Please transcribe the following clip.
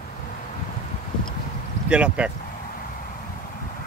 Get up there.